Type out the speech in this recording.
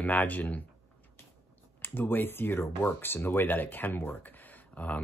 Imagine the way theater works and the way that it can work.